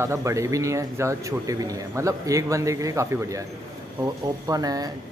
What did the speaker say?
ज़्यादा बड़े भी नहीं है, ज़्यादा छोटे भी नहीं है, मतलब एक बंदे के लिए काफ़ी बढ़िया है। और ओपन है।